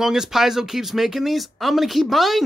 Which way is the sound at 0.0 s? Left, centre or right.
Centre.